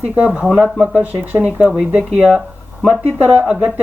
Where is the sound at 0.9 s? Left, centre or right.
Right.